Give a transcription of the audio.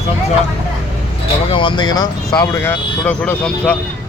சம்சா இந்த பக்கம் வந்தீங்கன்னா சாப்பிடுங்க, சுட சுட சம்சா.